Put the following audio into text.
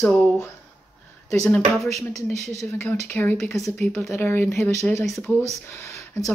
So there's an impoverishment initiative in County Kerry because of people that are inhibited, I suppose, and